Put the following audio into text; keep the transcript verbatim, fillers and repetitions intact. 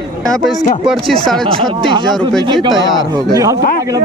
यहाँ पे इसकी पर्ची साढ़े छत्तीस हजार रुपए की तैयार हो गई।